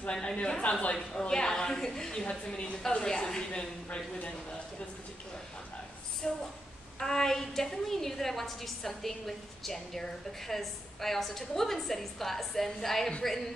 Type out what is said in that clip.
I know it sounds like early on you had so many different choices even right within this particular context. So I definitely knew that I wanted to do something with gender because I also took a women's studies class, and I have written